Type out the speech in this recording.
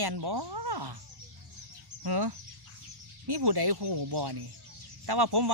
นบ่ เหรอ มีผู้ใดฮู้บ่นี่ แต่ว่าผม